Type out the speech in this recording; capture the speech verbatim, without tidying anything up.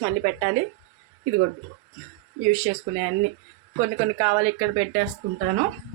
మళ్ళీ పెట్టాలి. ఇదిగోండి, యూజ్ చేసుకునే అన్ని కొన్ని కొన్ని కావాలి, ఇక్కడ పెట్టేసుకుంటాను.